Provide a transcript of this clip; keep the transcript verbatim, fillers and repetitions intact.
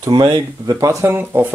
To make the pattern of